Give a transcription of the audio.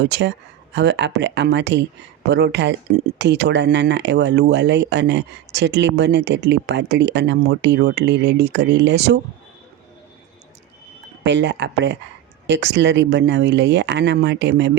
છે. હવે આપણે આમાંથી પરોઠાથી થોડા નાના એવા લુવા લઈ અને જેટલી બને તેટલી પાતળી અને મોટી રોટલી રેડી કરી લેશું. પહેલાં આપણે એક સ્લરી બનાવી લઈએ. આના માટે મેં